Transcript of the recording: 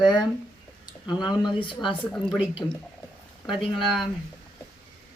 ஆனாலும் அது சுவாசுக்கும் பிடிக்கும். பார்த்தீங்களா?